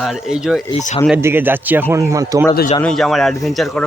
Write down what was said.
আর এই যে এই সামনের দিকে যাচ্ছি এখন, মানে তোমরা তো জানোই যে আমার অ্যাডভেঞ্চার করার।